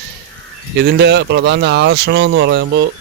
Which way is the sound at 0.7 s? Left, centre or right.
Right.